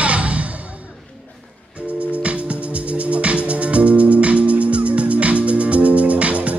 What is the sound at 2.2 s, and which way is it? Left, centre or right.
Music, right.